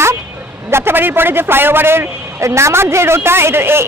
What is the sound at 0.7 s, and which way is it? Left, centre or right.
Speech, right.